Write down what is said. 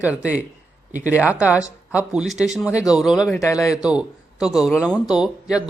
करते. इकडे आकाश हा पोलीस स्टेशनमध्ये गौरवला भेटायला येतो. तो गौरवला म्हणतो, या.